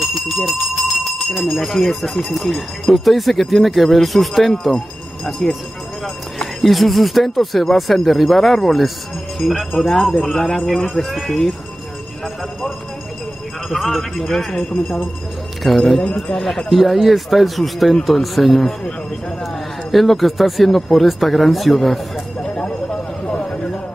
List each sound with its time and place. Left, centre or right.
1.0 s speech: centre
6.0 s a man's voice: centre
13.7 s a man's voice: centre
15.6 s speech: centre
22.4 s vehicle: left